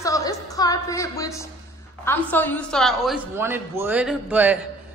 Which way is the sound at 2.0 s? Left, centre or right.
Centre.